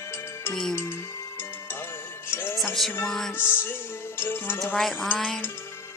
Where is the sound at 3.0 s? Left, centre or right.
Centre.